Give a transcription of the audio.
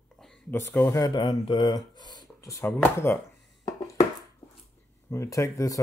Let's go ahead and just have a look at that. I'm going to take this